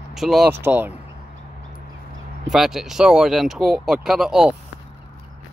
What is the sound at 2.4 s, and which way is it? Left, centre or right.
Speech, centre.